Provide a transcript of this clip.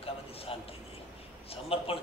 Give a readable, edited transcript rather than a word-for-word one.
બધી શાંત થઈ જાય. સમર્પણ.